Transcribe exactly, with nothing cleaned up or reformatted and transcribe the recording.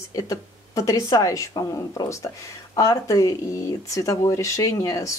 Это потрясающе, по-моему, просто. Арты и цветовое решение.